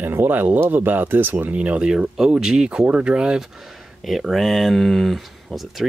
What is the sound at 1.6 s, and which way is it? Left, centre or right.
Speech, right.